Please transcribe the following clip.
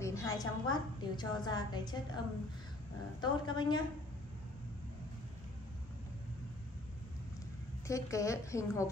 Đến 200W đều cho ra cái chất âm tốt các bác nhé. Thiết kế hình hộp.